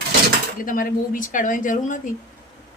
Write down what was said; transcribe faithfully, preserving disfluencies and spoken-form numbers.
એટલે તમારે બહુ બીજ કાઢવાની જરૂર નથી.